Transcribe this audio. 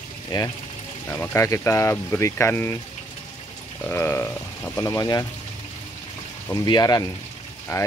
Ya. Nah, maka kita berikan pembiaran.